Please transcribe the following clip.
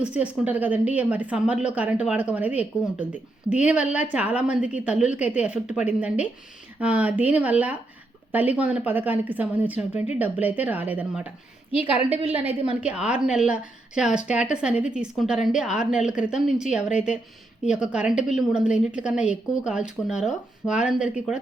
Use చేసుకుంటారు కదండి. మరి సమ్మర్లో కరెంటు వాడకం అనేది ఎక్కువ ఉంటుంది. దీనివల్ల చాలామందికి తల్లులకైతే ఎఫెక్ట్ పడిందండి. దీనివల్ల తల్లికి వందన పథకానికి సంబంధించినటువంటి డబ్బులు అయితే రాలేదనమాట. ఈ కరెంటు బిల్లు అనేది మనకి 6 నెలల స్టేటస్ అనేది తీసుకుంటారండి. 6 నెలల క్రితం నుంచి ఎవరైతే ఈ యొక్క కరెంటు బిల్లు 300 యూనిట్ల కన్నా ఎక్కువ కాల్చుకున్నారో వారందరికీ కూడా.